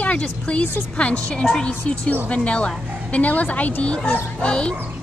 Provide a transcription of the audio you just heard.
We are just pleased as punch to introduce you to Vanilla. Vanilla's ID is A.